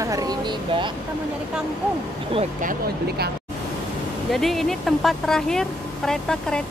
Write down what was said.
Hari ini, Mbak? Kita mau nyari kangkung. Kan mau beli kangkung. Jadi ini tempat terakhir kereta-kereta.